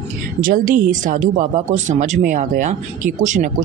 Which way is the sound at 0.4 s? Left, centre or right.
Right.